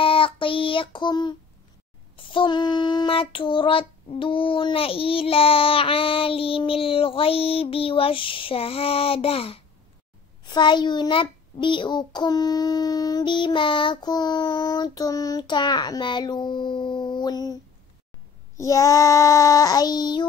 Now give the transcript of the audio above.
فملاقيكم ثم تردون إلى عالم الغيب والشهادة فينبئكم بما كنتم تعملون. يا أيها.